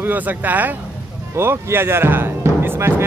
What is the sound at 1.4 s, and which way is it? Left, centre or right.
Speech, right.